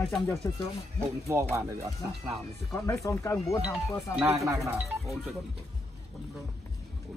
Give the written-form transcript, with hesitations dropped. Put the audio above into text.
ចាំយកជិតទៅ បងថ្មបានតែវាអត់ស្នាស្នាម គាត់នៅ099 57 ណាណាណាបងចុច។